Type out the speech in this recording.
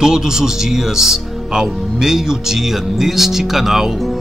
Todos os dias, ao meio-dia, neste canal,